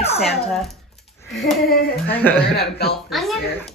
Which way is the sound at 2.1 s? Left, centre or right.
Left.